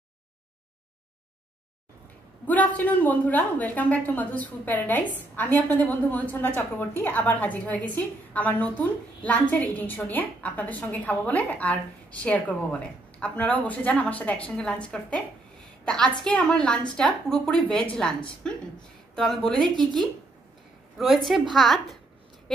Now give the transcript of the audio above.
Good afternoon বন্ধুরা, welcome back to Madhu's Food Paradise. আমি আপনাদের বন্ধু মধুছন্দা চক্রবর্তী আবার হাজির হয়ে গেছি আমার নতুন লাঞ্চের ইটিং শো নিয়ে, আপনাদের সঙ্গে খাবো বলে আর শেয়ার করবো বলে। আপনারাও বসে যান আমার সাথে একসঙ্গে লাঞ্চ করতে। তা আজকে আমার লাঞ্চটা পুরোপুরি ভেজ লাঞ্চ। তো আমি বলে দিই কী কী রয়েছে। ভাত,